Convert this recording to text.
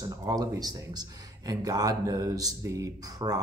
and all of these things. And God knows the